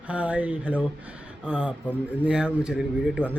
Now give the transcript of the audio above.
Hi, hello. അപ്പം ഇന്ന് ഞാൻ ചെറിയൊരു വീഡിയോ ഇട്ട്.